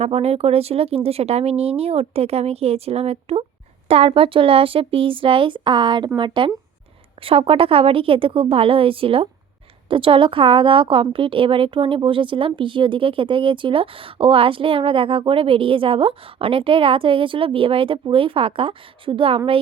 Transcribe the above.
পনির করেছিল, কিন্তু সেটা আমি নিইনি, ওর থেকে আমি খেয়েছিলাম একটু। তারপর চলে আসে পিস রাইস আর মাটন। সবকটা খাবারই খেতে খুব ভালো হয়েছিল। তো চলো খাওয়া দাওয়া কমপ্লিট। এবার একটুখানি বসেছিলাম, পিসি ওদিকে খেতে গেছিলো, ও আসলেই আমরা দেখা করে বেরিয়ে যাব। অনেকটাই রাত হয়ে গেছিলো, বিয়েবাড়িতে পুরোই ফাঁকা, শুধু আমরা।